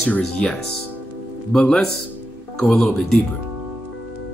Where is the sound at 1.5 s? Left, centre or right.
Centre.